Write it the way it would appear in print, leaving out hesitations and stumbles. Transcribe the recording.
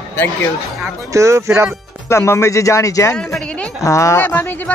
Thank you. तो फिर अब मम्मी जी जानी चाहिए। हाँ। मम्मी जी।